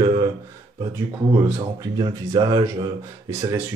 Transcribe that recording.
Du coup, ça remplit bien le visage et ça laisse